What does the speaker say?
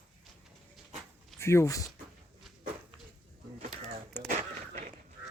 Views.